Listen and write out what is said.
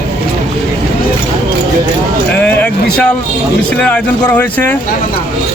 এক বিশাল মিছিলের আয়োজন করা হয়েছে।